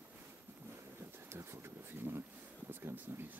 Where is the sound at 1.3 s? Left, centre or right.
Right.